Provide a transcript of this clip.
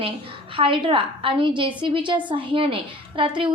Hydra आणि जेसीबीच्या साहाय्याने रात्री.